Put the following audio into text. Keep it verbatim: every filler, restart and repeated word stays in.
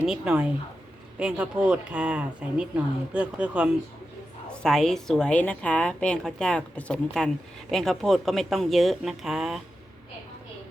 นิดหน่อย แป้งข้าวโพดค่ะ ใส่นิดหน่อยเพื่อเพื่อความ ใสสวยนะคะ แป้งข้าวเจ้าผสมกัน แป้งข้าวโพดก็ไม่ต้องเยอะนะคะ